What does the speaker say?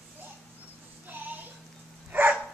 Sit. Stay.